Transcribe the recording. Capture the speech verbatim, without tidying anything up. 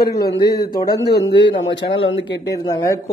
வந்து தொடர்ந்து வந்து நம்ம சேனலில் வந்து கேட்டே இருந்தாங்க.